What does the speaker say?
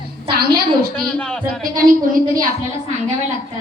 चांगल्या गोष्टी प्रत्येकाने कोणीतरी आपल्याला सांगाव्या लागतात.